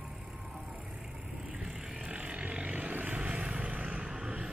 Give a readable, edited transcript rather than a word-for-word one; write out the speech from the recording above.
(no speech)